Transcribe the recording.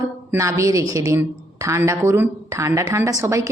নাবিয়ে রেখে দিন, ঠান্ডা করুন। ঠান্ডা ঠান্ডা সবাইকে।